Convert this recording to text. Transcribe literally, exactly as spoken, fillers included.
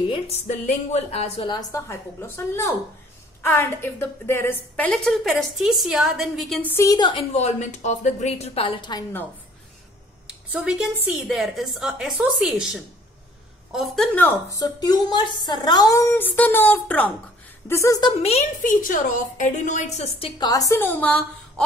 The lingual as well as the hypoglossal nerve. And if the, there is palatal paresthesia, then we can see the involvement of the greater palatine nerve. So we can see there is an association of the nerve. So tumor surrounds the nerve trunk. This is the main feature of adenoid cystic carcinoma.